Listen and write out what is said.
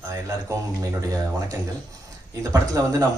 எல்லாருக்கும் என்னுடைய வணக்கங்கள். இந்த படத்தில் வந்து நான்